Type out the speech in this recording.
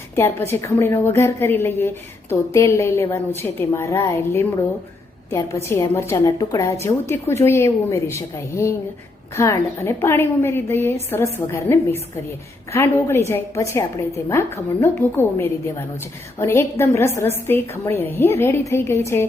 ત્યાર પછી ખમણીનો વઘાર કરી લઈએ. તો તેલ લઈ લેવાનું છે, તેમાં રાઈ, લીમડો, ત્યાર પછી આ મરચાના ટુકડા, જેવું તીખું જોઈએ એવું ઉમેરી શકાય, હિંગ, ખાંડ અને પાણી ઉમેરી દઈએ. સરસ વઘારને મિક્સ કરીએ. ખાંડ ઓગળી જાય પછી આપણે તેમાં ખમણનો ભૂકો ઉમેરી દેવાનો છે અને એકદમ રસ રસતી ખમણી અહીં રેડી થઈ ગઈ છે.